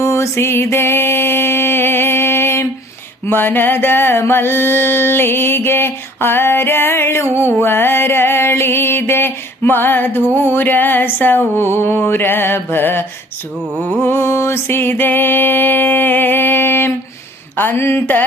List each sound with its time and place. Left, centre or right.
0.0 s mantra: left
3.2 s music: left